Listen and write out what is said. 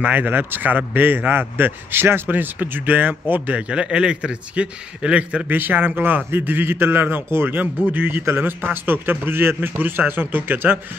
Maydalab chiqarib beradi. Ishlash prinsipi juda ham oddiy, akalar. Электрический, elektr 5,5 kilovatli dvigatellardan qo'yilgan. Bu dvigatelimiz past tokda 170, 180 tokkacha.